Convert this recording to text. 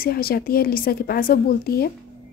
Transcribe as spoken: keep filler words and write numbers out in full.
से आ जाती है लिसा के पास और बोलती है।